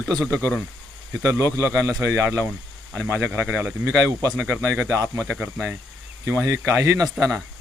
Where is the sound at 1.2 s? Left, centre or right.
Right.